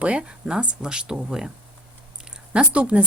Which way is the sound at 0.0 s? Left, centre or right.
Right.